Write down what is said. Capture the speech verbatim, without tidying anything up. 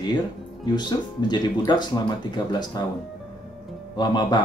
Yusuf menjadi budak selama tiga belas tahun. Lama banget.